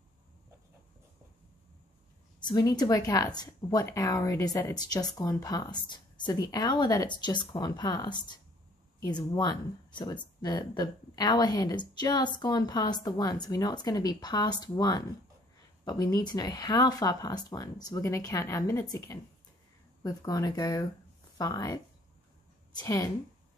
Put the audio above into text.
So we need to work out what hour it is that it's just gone past. So the hour that it's just gone past is 1. So it's the hour hand has just gone past the 1. So we know it's going to be past 1, but we need to know how far past 1. So we're going to count our minutes again. We're going to go 5, 10,